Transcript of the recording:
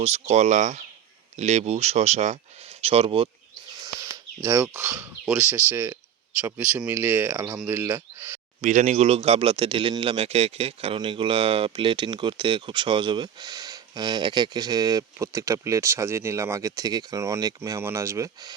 কলা, লেবু, শসা, শরবত। যাই হোক, পরিশেষে সব কিছু মিলিয়ে আলহামদুলিল্লাহ। বিরিয়ানিগুলো গাবলাতে ঢেলে নিলাম একে একে, কারণ এগুলা প্লেট ইন করতে খুব সহজ হবে। একে একে সে প্রত্যেকটা প্লেট সাজিয়ে নিলাম আগের থেকে, কারণ অনেক মেহমান আসবে।